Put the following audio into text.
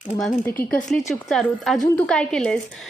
उमा म्हणते की कसली चूक चारू, अजून तू काय केलंयस?